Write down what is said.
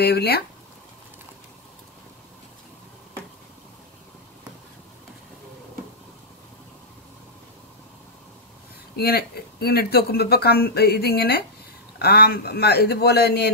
വേവില്ല. ഇങ്ങനെ എടുത്ത് നോക്കുമ്പോൾ ഇപ്പൊ ഇതിങ്ങനെ ഇതുപോലെ തന്നെ.